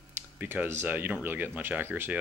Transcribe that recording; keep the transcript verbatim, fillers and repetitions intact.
because uh, you don't really get much accuracy.